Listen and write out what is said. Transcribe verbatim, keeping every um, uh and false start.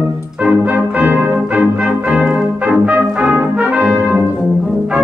(no speech)